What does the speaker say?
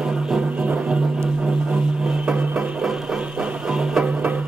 (no speech)